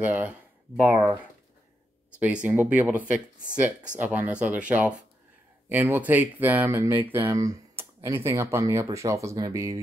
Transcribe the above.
The bar spacing, we'll be able to fit 6 up on this other shelf, and we'll take them and make them, anything up on the upper shelf is going to be